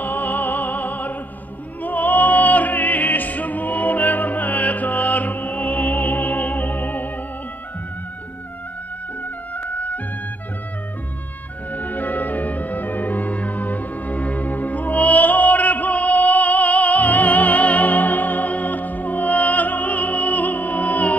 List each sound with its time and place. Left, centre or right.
0.0 s music: left
9.2 s music: left
11.7 s music: left